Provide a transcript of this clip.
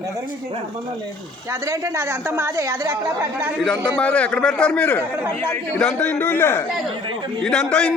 ఎదరేంటండి, అది అంతా మాదే. ఎదరు ఎక్కడ పెట్టడానికి ఇదంతా మాదే. ఎక్కడ పెడతారు మీరు? ఇదంతా హిందువులే, ఇదంతా.